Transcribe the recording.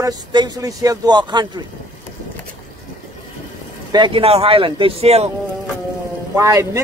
They usually sail to our country. Back in our island, they sail by